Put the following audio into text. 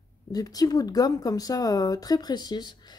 Des petits bouts de gomme comme ça, très précises.